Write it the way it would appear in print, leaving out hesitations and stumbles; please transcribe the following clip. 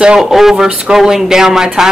So over scrolling down my